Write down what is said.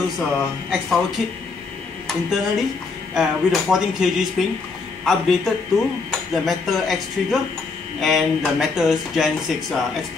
XPower kit internally with a 14 kg spring, updated to the Metal X trigger and the Metal Gen 6 X.